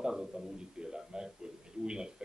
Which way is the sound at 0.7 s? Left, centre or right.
Centre.